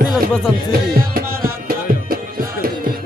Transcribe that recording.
لك بزنطية.